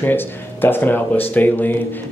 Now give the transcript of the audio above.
That's going to help us stay lean.